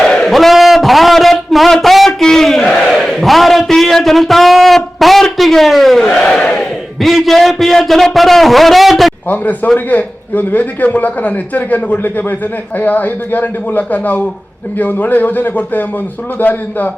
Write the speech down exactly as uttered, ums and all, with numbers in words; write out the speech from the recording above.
बोलो भारत माता की! ಭಾರತೀಯ ಜನತಾ ಪಾರ್ಟಿಗೆ, ಬಿಜೆಪಿಯ ಜನಪರ ಹೋರಾಟ. ಕಾಂಗ್ರೆಸ್ ಅವರಿಗೆ ಈ ಒಂದು ವೇದಿಕೆ ಮೂಲಕ ನಾನು ಎಚ್ಚರಿಕೆಯನ್ನು ಕೊಡಲಿಕ್ಕೆ ಬಯಸ್ತೇನೆ. ಐ- ಐದು ಗ್ಯಾರಂಟಿ ಮೂಲಕ ನಾವು ನಿಮಗೆ ಒಂದು ಒಳ್ಳೆಯ ಯೋಜನೆ ಕೊಡ್ತೇವೆ ಎಂಬ ಒಂದು ಸುಳ್ಳು ದಾರಿಯಿಂದ.